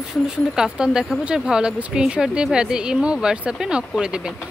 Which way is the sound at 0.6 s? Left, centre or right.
Centre.